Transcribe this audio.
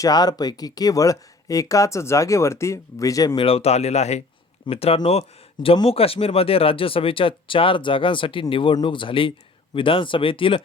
चारपैकी केवळ एकाच जागेवरती विजय मिळवता आलेला आहे. मित्रांनो, जम्मू काश्मीरमध्ये राज्यसभेच्या चार जागांसाठी निवडणूक झाली. विधानसभेतील.